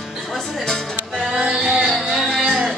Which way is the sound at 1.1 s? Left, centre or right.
Centre.